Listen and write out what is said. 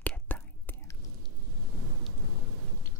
Get the idea.